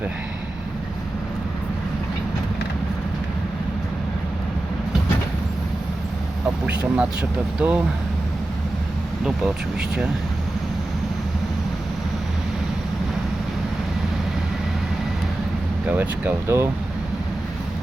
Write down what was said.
Opuszczam naczepę w dół. Dupę oczywiście. Gałeczka w dół.